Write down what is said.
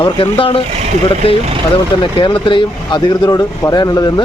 അവർക്ക് എന്താണ് ഇവിടത്തെയും അതേപോലെ തന്നെ കേരളത്തിലെയും അധികൃതരോട് പറയാനുള്ളതെന്ന്.